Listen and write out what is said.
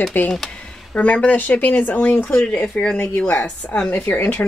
Shipping. Remember, the shipping is only included if you're in the U.S. If you're international.